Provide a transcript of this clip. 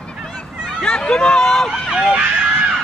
Ja, kom op!